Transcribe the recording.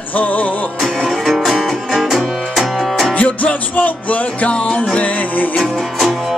Ho. Your drugs won't work on me.